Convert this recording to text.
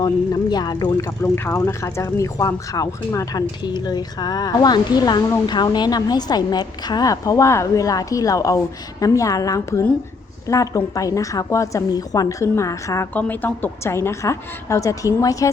อนน้ำยาโดนกับรองเท้านะคะ จะมีความขาวขึ้นมาทันทีเลยค่ะ ระหว่างที่ล้างรองเท้าแนะนำให้ใส่แมสค่ะ เพราะว่าเวลาที่เราเอาน้ำยาล้างพื้นราดลงไปนะคะ ก็จะมีควันขึ้นมาค่ะ ก็ไม่ต้องตกใจนะคะ เราจะทิ้งไว้แค่